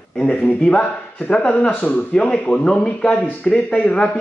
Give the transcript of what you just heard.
En definitiva, se trata de una solución económica, discreta y rápida.